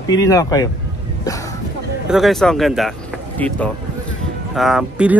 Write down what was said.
Pili na lang kayo. Ito guys, ang ganda dito. Pili.